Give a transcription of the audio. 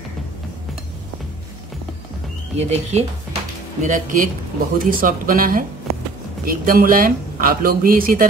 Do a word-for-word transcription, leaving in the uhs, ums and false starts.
ये देखिए मेरा केक बहुत ही सॉफ्ट बना है, एकदम मुलायम। आप लोग भी इसी तरह।